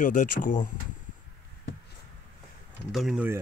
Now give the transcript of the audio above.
Środeczku dominuje.